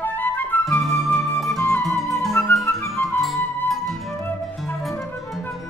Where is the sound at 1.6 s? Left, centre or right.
Left.